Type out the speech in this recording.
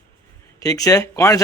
ઠીક છે, કોણ?